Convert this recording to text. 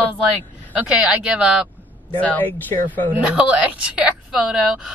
I was like, okay, I give up. No egg chair photo. No egg chair photo.